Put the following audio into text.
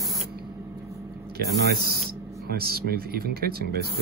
Get a nice, nice, smooth, even coating, basically.